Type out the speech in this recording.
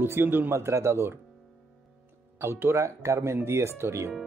Evolución de un maltratador. Autora Carmen Díez Torío.